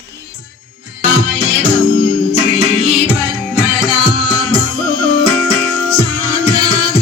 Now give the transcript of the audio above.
Shri Padmanabham.